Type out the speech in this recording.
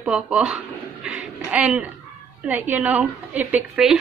Po ako. And like, epic fail.